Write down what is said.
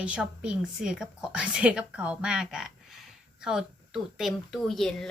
ช้อปปิ้งซื้อกับข้าวมากอะ เข้าตู้เต็มตู้เย็น